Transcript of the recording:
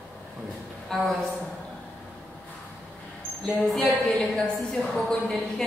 Muy bien. Hago eso. Les decía que el ejercicio es poco inteligente.